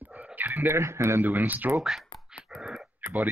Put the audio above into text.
Getting there and then doing a stroke. Your body.